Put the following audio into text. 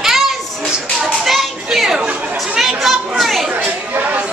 As a thank you to make up for it.